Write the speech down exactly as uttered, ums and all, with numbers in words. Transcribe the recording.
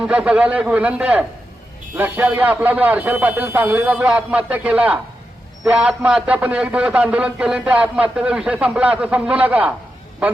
तुमच्या सगळ्याला एक विनंती आहे, लक्षात घ्या, आपला जो हर्षल पाटील सांगलीचा जो आत्महत्या केला, त्या आत्महत्या पण एक दिवस आंदोलन केले, त्या आत्महत्येचा विषय संपला असं समजू नका.